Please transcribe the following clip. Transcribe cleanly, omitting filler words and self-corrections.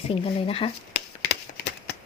สิ่งกันเลยนะคะ